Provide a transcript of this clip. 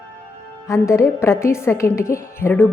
ಅಂದರೆ ಪ್ರತಿ ಸೆಕೆಂಡಿಗೆ ಎರಡು.